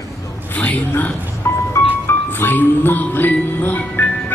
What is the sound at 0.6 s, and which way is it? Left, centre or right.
Music, left.